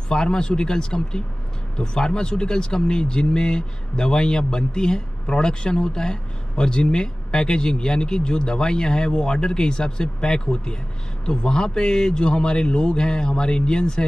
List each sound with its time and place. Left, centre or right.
0.1 s speech: centre